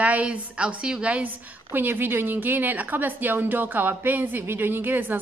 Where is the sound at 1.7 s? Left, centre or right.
Right.